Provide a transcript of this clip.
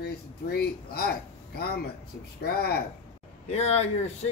Racing 3, like, comment, subscribe. Here are your